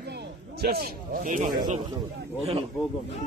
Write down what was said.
Ćeš? Bogom.